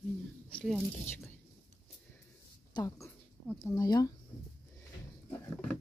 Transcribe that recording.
С ленточкой. Так, вот она я.